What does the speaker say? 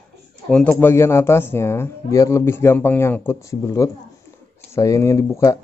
Untuk bagian atasnya biar lebih gampang nyangkut si belut, saya ini dibuka.